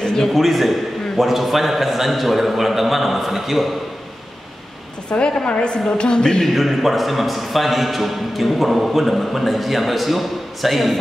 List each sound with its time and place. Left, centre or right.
0.0 s a sound: centre
0.3 s a man's voice: centre
5.1 s a woman's voice: left
6.4 s a man's voice: centre